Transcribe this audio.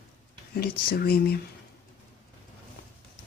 лицевыми.